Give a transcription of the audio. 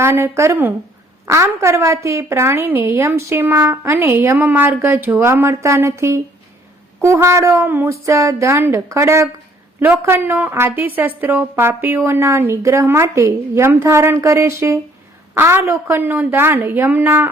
દાન કરવું. આમ કરવાથી પ્રાણીને યમસીમા અને યમમાર્ગ જોવા મળતા નથી. કુહાડો, મુસળ, દંડ, ખડગ, લોખંડનો આદિ શસ્ત્રો પાપીઓના નિગ્રહ માટે યમ ધારણ કરે છે. આ લોખંડનું દાન યમના.